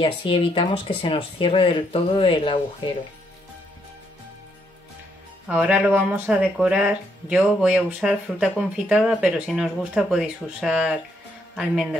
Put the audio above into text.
Y así evitamos que se nos cierre del todo el agujero. Ahora lo vamos a decorar. Yo voy a usar fruta confitada, pero si no os gusta podéis usar almendra.